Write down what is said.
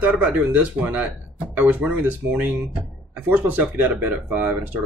Thought about doing this one. I was wondering this morning, I forced myself to get out of bed at 5 and I started